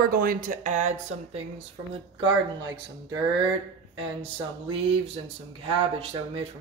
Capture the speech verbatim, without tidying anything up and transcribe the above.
We're going to add some things from the garden, like some dirt and some leaves and some cabbage that we made from.